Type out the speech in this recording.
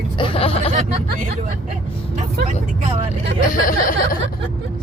మేలు అంటే నాకు బండి కావాలి.